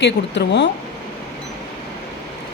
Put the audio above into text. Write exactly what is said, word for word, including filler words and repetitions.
கொடுத்துருவோம்.